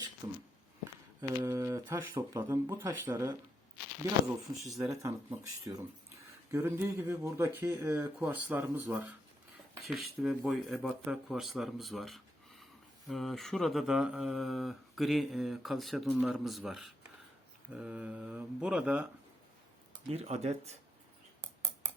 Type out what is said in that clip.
Çıktım. Taş topladım. Bu taşları biraz olsun sizlere tanıtmak istiyorum. Göründüğü gibi buradaki kuarslarımız var. Çeşitli ve boy ebatta kuarslarımız var. Şurada da gri kalsedonlarımız var. Burada bir adet.